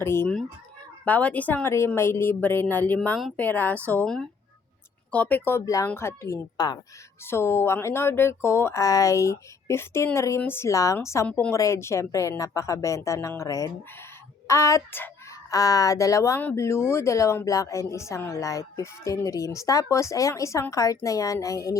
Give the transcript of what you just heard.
Rim. Bawat isang rim may libre na 5 perasong Kopiko Blanca Twin Pack. So, ang in-order ko ay 15 rims lang, 10 red, syempre napakabenta ng red. At dalawang blue, dalawang black, and isang light, 15 rims. Tapos, ay ang isang cart na yan ay